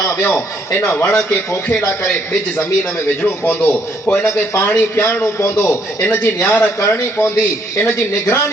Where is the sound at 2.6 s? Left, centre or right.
Left.